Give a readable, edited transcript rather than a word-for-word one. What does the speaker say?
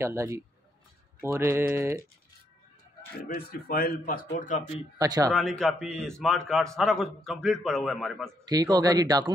जी। और इसकी file, passport copy, पुरानी copy, smart card, सारा कुछ कंप्लीट पड़ा हुआ है हमारे पास। ठीक हो गया जी। डॉक्यूमेंट।